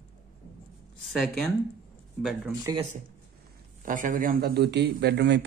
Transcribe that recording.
Second bedroom, ঠিক আছে। তো আশা করি আমরা দুটি বেডরুমে।